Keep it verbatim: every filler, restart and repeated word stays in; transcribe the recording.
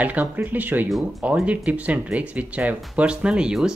I'll completely show you all the tips and tricks which I have personally used.